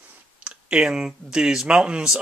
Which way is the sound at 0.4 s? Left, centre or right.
Right.